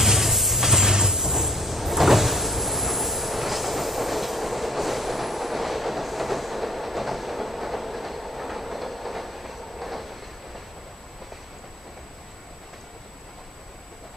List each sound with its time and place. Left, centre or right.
0.0 s train: centre